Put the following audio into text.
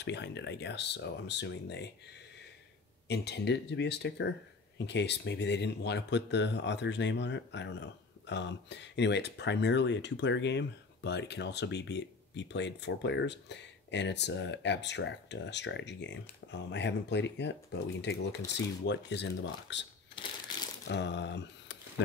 Behind it, I guess. So I'm assuming they intended it to be a sticker in case maybe they didn't want to put the author's name on it. I don't know. Anyway, it's primarily a two-player game, but it can also be played four players, and it's an abstract strategy game. I haven't played it yet, but we can take a look and see what is in the box.